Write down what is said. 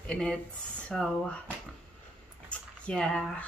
In it. So yeah.